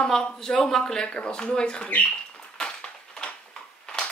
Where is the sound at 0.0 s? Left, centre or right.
Centre.